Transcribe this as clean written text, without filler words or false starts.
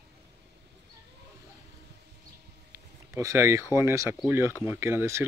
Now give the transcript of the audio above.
O sea, aguijones, acúleos, como quieran decir.